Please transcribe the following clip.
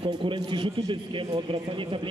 Konkurencji rzutu dyskiem o odwracanie tablicy.